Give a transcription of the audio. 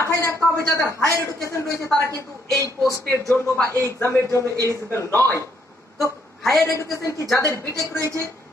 মাথায় রাখতে হবে, যাদের হায়ার এডুকেশন রয়েছে তারা কিন্তু এই পোস্টের জন্য বা এই এক্সামের জন্য এলিজিবল নয়। তো হায়ার এডুকেশন কি? যাদের বিটেক রয়েছে।